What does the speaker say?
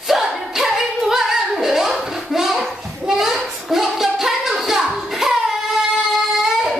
The penguin! What the penguin? Hey!